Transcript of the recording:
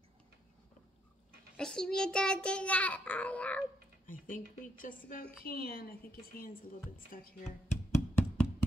I see we done that eye out. I think we just about can. I think his hand's a little bit stuck here.